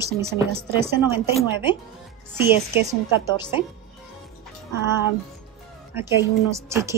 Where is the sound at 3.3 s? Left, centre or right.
Centre.